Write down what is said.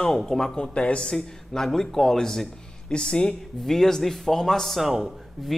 como acontece na glicólise, e sim vias de formação.